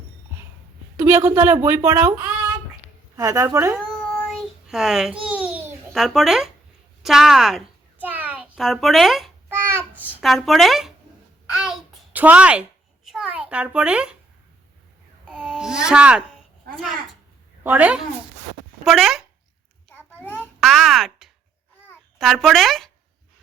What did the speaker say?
তুমি এখন তাহলে বই পড়াও। এক। হ্যাঁ, তারপরে? দুই। হ্যাঁ। তিন। তারপরে চার। চার। তারপরে? পাঁচ। তারপরে? আট। ছয়। ছয়। তারপরে সাত। পরে? পরে? তারপরে? আট। তারপরে?